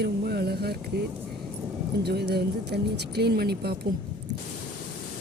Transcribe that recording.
ரொம்ப அழகாக இருக்குது. கொஞ்சம் இதை வந்து தண்ணி வச்சு க்ளீன் பண்ணி பார்ப்போம்.